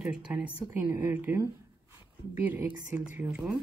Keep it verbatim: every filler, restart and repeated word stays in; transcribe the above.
dört tane sık iğne ördüm. Bir eksiltiyorum.